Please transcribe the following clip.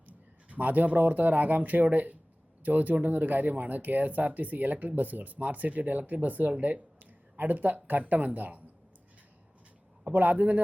മാധ്യമപ്രവർത്തകർ ആകാംക്ഷയോടെ ചോദിച്ചുകൊണ്ടിരുന്ന ഒരു കാര്യമാണ് KSRTC electric ബസ്സുകൾ, സ്മാർട്ട് സിറ്റിയുടെ ഇലക്ട്രിക് ബസ്സുകളുടെ അടുത്ത ഘട്ടം എന്താണെന്ന്. അപ്പോൾ ആദ്യം തന്നെ